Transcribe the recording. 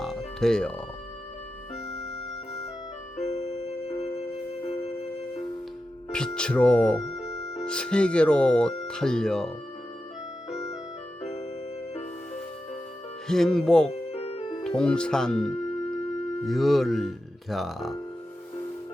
되어 빛으로 세계로 달려 행복 동산 열자.